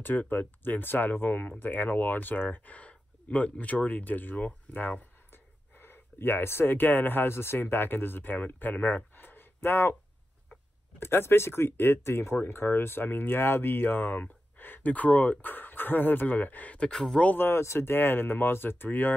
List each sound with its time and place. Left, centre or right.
0.0 s speech: left
11.0 s speech: left
12.4 s speech: left
16.9 s speech: centre
17.4 s speech: left